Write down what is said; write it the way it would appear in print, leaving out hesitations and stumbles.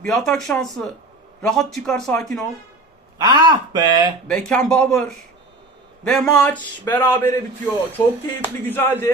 Bir atak şansı. Rahat çıkar, sakin ol. Ah be. Beckenbauer. Ve maç berabere bitiyor. Çok keyifli, güzeldi.